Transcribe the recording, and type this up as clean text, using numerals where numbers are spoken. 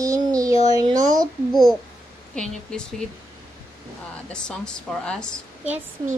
In your notebook. Can you please read the songs for us? Yes, Miss.